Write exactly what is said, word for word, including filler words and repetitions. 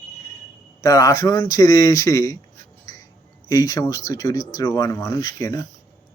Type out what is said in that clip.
তার আসন ছেড়ে এসে এই সমস্ত চরিত্রবান মানুষকে না।